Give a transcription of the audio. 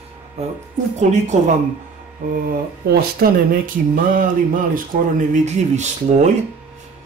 Ukoliko vam ostane neki mali, mali, skoro nevidljivi sloj,